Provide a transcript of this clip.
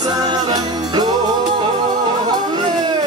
And lonely.